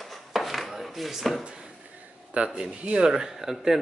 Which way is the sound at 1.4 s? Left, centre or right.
Centre.